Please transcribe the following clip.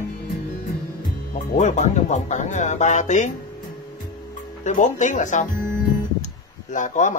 Một buổi là khoảng trong vòng khoảng 3 tiếng tới 4 tiếng là xong, là có.